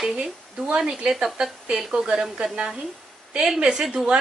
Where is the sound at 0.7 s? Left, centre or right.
Right.